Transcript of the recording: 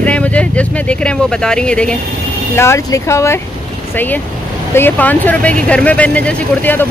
रहे हैं मुझे, जिसमें दिख रहे हैं वो बता रही हैं। देखें लार्ज लिखा हुआ है, सही है। तो ये 500 रुपये की घर में पहनने जैसी कुर्तियाँ तो।